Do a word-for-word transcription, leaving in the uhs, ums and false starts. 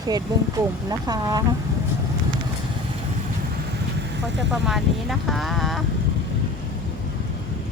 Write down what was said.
เขตบึงกุ่มนะคะ ก็จะประมาณนี้นะคะ